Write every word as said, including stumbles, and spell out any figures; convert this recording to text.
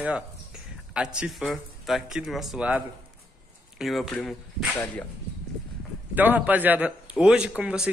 Ó, a Tifan tá aqui do nosso lado e o meu primo tá ali, ó. Então, rapaziada, hoje, como vocês